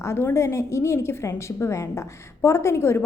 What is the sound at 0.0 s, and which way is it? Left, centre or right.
A woman's voice, left.